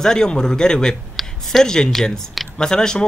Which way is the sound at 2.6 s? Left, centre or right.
Centre.